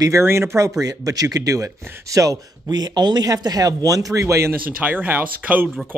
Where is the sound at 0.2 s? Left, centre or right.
Right.